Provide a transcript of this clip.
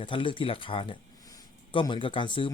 ท่านเลือกที่ราคาเนี่ย ก็เหมือนกับการซื้อ